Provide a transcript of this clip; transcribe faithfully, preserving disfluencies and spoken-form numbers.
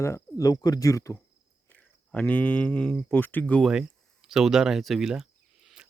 लवकर जिरतो आणि पौष्टिक गहू आहे, चवदार आहे चवीला.